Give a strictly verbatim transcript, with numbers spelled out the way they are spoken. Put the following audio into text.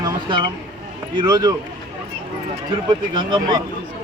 నమస్కారం. ఈరోజు తిరుపతి గంగమ్మ.